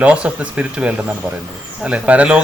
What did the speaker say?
Laws of the spirit world എന്നാണ് പറയുന്നത്, അല്ലേ? പരലോക.